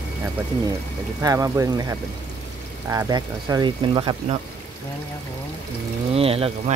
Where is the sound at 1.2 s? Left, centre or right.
Centre.